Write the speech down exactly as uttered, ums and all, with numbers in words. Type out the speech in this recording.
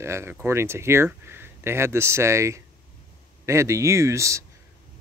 According to here, they had to say, they had to use